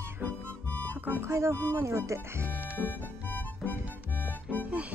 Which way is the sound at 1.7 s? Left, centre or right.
Right.